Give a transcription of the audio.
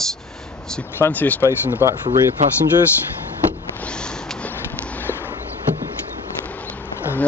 See plenty of space in the back for rear passengers. And the